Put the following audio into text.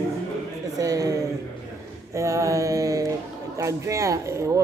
Sɛ adwene a ɛwɔ.